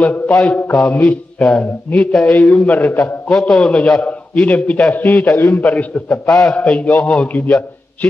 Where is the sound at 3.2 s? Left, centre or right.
Centre; by 8.1 s left.